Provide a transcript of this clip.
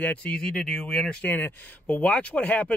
That's easy to do. We understand it. But watch what happens.